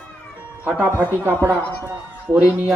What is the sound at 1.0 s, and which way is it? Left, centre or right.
Speech, right.